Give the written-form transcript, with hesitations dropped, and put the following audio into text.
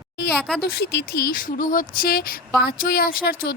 এই একাদশী তিথি শুরু হচ্ছে 5ই আষাঢ়।